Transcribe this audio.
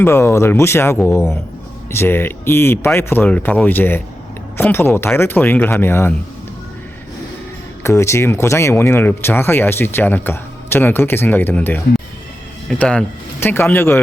챔버를 무시하고 이제 이 파이프를 바로 이제 펌프로 direct로 연결하면 그 지금 고장의 원인을 정확하게 알 수 있지 않을까, 저는 그렇게 생각이 드는데요. 일단 탱크 압력을.